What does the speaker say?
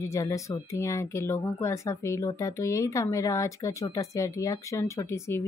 Jealous होती हैं कि लोगों को ऐसा फील होता है। तो यही था मेरा आज का छोटा सा रिएक्शन, छोटी सी।